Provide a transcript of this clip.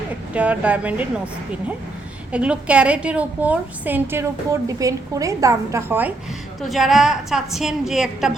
একটা ডায়মন্ডের নোজপিন। হ্যাঁ, এগুলো ক্যারেটের ওপর, সেন্টের ওপর ডিপেন্ড করে দামটা হয়। তো যারা চাচ্ছেন যে একটা